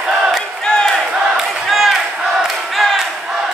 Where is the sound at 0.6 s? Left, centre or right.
Centre.